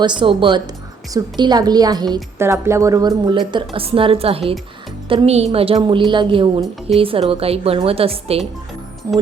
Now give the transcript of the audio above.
व सोबत सुट्टी लागली आहे तर आपल्याबरोबर मुलं तर असणारच आहेत. तर मी माझ्या मुलीला घेऊन हे सर्व काही बनवत असते.